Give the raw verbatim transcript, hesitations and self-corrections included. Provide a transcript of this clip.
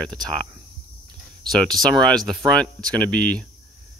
At the top. So to summarize the front, it's gonna be